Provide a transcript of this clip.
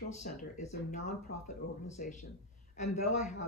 Center is a nonprofit organization, and though I have